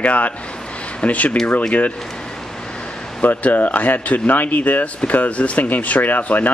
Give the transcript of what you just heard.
Got, and it should be really good. But I had to 90 this because this thing came straight out, so I